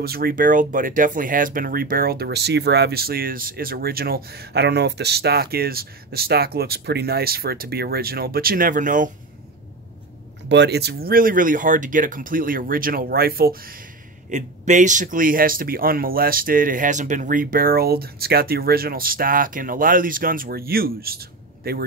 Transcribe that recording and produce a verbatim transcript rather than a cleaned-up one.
Was rebarreled, but it definitely has been rebarreled. The receiver obviously is, is original. I don't know if the stock is. The stock looks pretty nice for it to be original, but you never know. But it's really, really hard to get a completely original rifle. It basically has to be unmolested. It hasn't been rebarreled. It's got the original stock, and a lot of these guns were used. They were